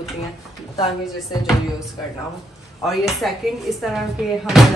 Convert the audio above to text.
होती हैं ताकि जिसने जो यूज़ करना हो। और ये सेकंड इस तरह के हमें।